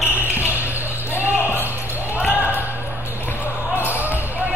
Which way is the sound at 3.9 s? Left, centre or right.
Right.